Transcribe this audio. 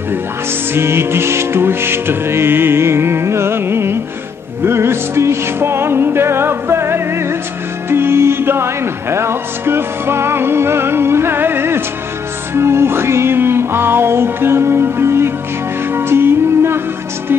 Lass sie dich durchdringen, löst dich von der Welt, die dein Herz gefangen hält. Such im Augenblick die Nacht.